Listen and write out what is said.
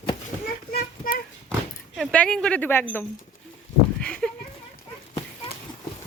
Packing করে দিব একদম।